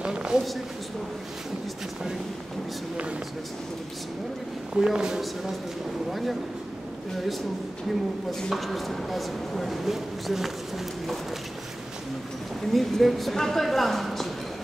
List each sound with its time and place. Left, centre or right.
0.0 s a sound: centre
4.7 s speech: centre
8.3 s speech: centre
12.7 s speech: centre